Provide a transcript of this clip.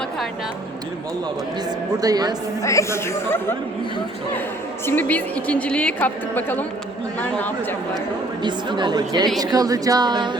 Makarna. Benim vallahi bak. Biz buradayız. Şimdi biz ikinciliği kaptık, bakalım bunlar ne yapacaklar. Biz finale geç kalacağız.